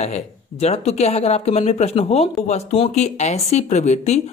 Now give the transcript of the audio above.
है। जड़त्व क्या है अगर आपके मन में प्रश्न हो तो वस्तुओं की ऐसी प्रवृत्ति।